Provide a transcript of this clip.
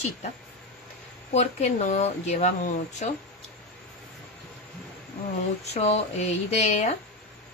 Porque no lleva mucho idea.